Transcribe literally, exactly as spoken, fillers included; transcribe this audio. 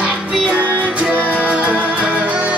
Behind you.